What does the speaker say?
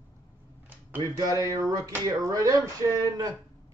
We've got a rookie redemption.